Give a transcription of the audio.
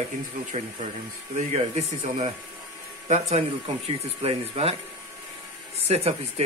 Like interval training programs. But there you go. This is on that tiny little computer's playing his back. Setup is